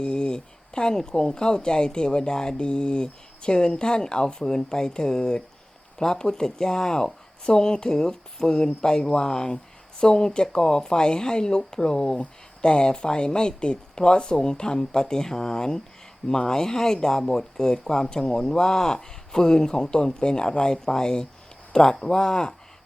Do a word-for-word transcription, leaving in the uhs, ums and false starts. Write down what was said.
ท่านคงเข้าใจเทวดาดี เชิญท่านเอาฟืนไปเถิด พระพุทธเจ้าทรงถือฟืนไปวาง ทรงจะก่อไฟให้ลุกโพลง แต่ไฟไม่ติดเพราะทรงทำปาฏิหาริย์หมายให้ดาบสเกิดความฉงนว่าฟืนของตนเป็นอะไรไป ตรัสว่า